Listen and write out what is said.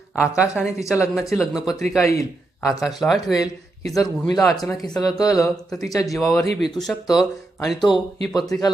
आकाश आणि तिच्या लग्नाची लग्नपत्रिका येईल. आकाशला आठवेल की जर भूमीला अचानक हे सगळं कळलं तर तिच्या जीवावरही बेतू शकतं आणि तो ही पत्रिका.